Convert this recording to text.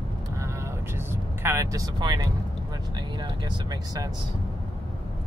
Which is kind of disappointing, but, you know, I guess it makes sense.